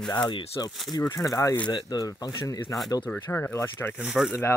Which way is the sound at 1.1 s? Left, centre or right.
Left.